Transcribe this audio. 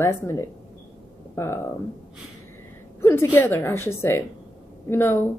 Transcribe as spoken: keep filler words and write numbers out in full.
Last minute, um, putting together, I should say. You know,